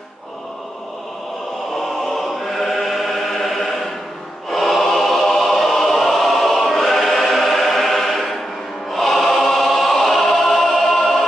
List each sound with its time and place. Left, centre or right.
1.8 s choir: centre